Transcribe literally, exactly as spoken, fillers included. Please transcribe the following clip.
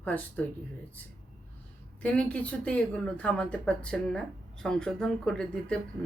অভ্যাস তৈরি হয়েছে। তিনি কিছুতেই এগুলো থামাতে পারছেন না, সংশোধন করে দিতে।